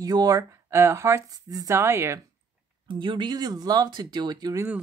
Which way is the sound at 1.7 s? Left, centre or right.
Right.